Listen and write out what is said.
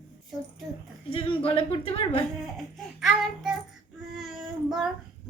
ছোট্ট। এটা তুমি গলায় পড়তে পারবা? আমার তো বড়।